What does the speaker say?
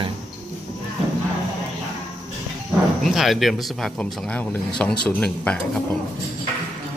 ผมถ่ายเดือนพฤษภาคม 2561 2018 ครับผม